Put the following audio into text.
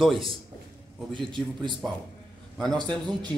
Dois, objetivo principal. Mas nós temos um time.